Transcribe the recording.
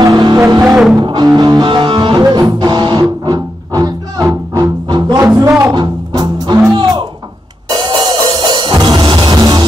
Godzilla.